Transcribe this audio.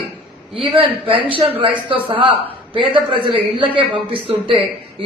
Even pension rice తో సహా పేద ప్రజల ఇళ్లకే పంపిస్తుంటే.